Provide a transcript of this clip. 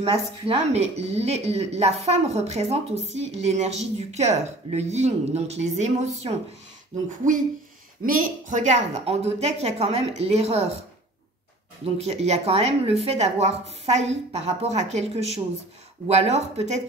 Masculin, mais la femme représente aussi l'énergie du cœur, le yin, donc les émotions. Donc oui, mais regarde, en dos de deck, il y a quand même l'erreur. Donc il y a quand même le fait d'avoir failli par rapport à quelque chose. Ou alors peut-être